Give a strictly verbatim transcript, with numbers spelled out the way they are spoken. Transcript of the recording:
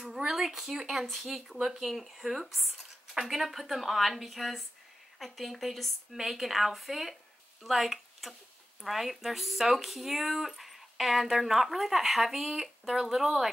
Really cute antique looking hoops. I'm gonna put them on because I think they just make an outfit. Like, right? They're so cute and they're not really that heavy. They're a little like